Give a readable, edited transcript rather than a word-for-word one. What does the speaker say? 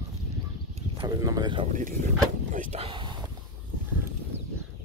A ver, no me deja abrir. Ahí está.